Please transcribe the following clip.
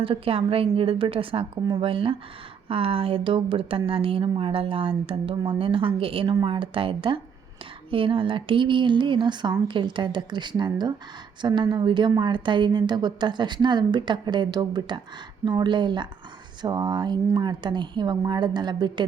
Camera ಹಿಂಗೆ ಹಿಡಿದ್ಬಿಟ್ರೆ ಸಾಕು ಮೊಬೈಲ್ನ, ಎದ್ದೋಗ್ಬಿಡ್ತಾನೆ, ನಾನೇನು ಮಾಡಲ್ಲ ಅಂತಂದು. ಮೊನ್ನೆನೂ ಹಾಗೆ ಏನೋ ಮಾಡ್ತಾಯಿದ್ದ, ಏನೋ ಅಲ್ಲ, ಟಿವಿಯಲ್ಲಿ ಏನೋ ಸಾಂಗ್ ಕೇಳ್ತಾಯಿದ್ದ ಕೃಷ್ಣಂದು. ಸೊ ನಾನು ವಿಡಿಯೋ ಮಾಡ್ತಾಯಿದ್ದೀನಿ ಅಂತ ಗೊತ್ತಾದ ತಕ್ಷಣ ಅದನ್ನು ಬಿಟ್ಟು ಆ ಕಡೆ ಎದ್ದೋಗ್ಬಿಟ್ಟ, ನೋಡಲೇ ಇಲ್ಲ. ಸೊ ಹಿಂಗೆ ಮಾಡ್ತಾನೆ. ಇವಾಗ ಮಾಡಿದ್ನಲ್ಲ ಬಿಟ್ಟು.